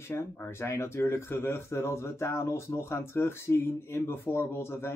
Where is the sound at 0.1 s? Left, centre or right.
Left.